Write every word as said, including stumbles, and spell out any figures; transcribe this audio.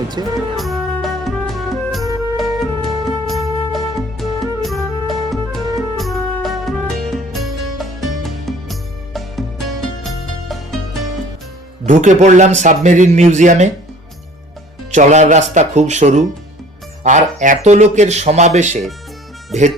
ঢুকে পড়লাম সাবমেরিন মিউজিয়ামে। চলার রাস্তা খুব সরু, আর এত লোকের সমাবেশে।